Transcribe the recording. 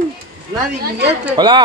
Hola.